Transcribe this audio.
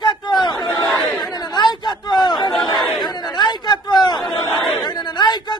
నాయకత్వం, నాయకత్వం, నాయకత్వం.